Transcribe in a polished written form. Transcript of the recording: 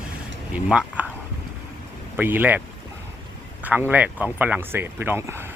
หิมะ ปีแรก ครั้งแรกของฝรั่งเศสพี่น้อง